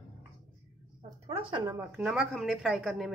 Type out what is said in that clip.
और थोड़ा सा नमक। नमक हमने फ्राई करने में।